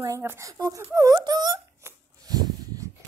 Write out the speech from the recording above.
Minecraft.